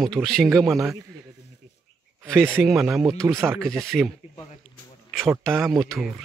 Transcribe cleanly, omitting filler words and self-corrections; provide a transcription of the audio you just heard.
मथुर शिंग म्हणा, फेसिंग म्हणा, मथुर सारखंच सेम, छोटा मथुर.